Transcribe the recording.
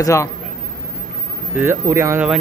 车，是5点20分。